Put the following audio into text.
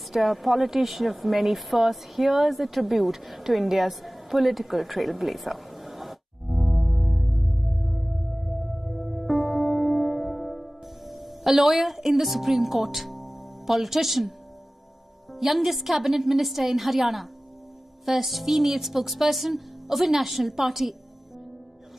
Politician of many firsts, here's a tribute to India's political trailblazer. A lawyer in the Supreme Court, politician, youngest cabinet minister in Haryana, first female spokesperson of a national party.